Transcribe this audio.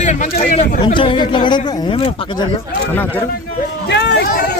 కొంచెం ఇట్లా పడే ఏమి పక్క జరుగు అన్న, జరుగు.